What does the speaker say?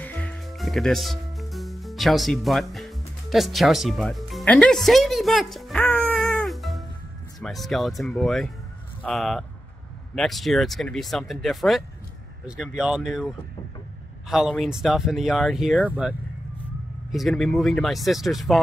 Look at this Chelsea butt. That's Chelsea butt. And there's Sadie butt. Ah! It's my skeleton boy. Next year it's going to be something different. There's going to be all new Halloween stuff in the yard here, but he's going to be moving to my sister's farm.